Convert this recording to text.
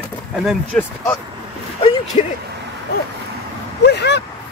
And then just, are you kidding? What happened?